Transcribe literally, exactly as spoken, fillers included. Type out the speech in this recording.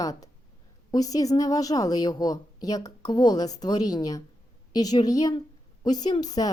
Усі зневажали його, як кволе створіння, і Жюльєн усім серцем.